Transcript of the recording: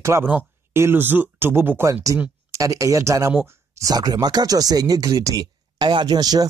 Club no elose to Bobo Kwanten ɛde ɛyɛ Dynamo Zagreb. Maka kyerɛ sɛ ɛnyɛ greedy, ɛyɛ adwenhyɛ.